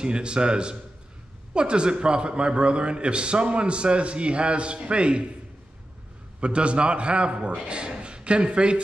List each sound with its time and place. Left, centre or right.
0.0 s a man's voice: right
6.4 s a man's voice: right